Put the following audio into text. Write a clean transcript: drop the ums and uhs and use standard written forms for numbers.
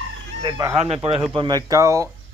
De pasarme por el supermercado.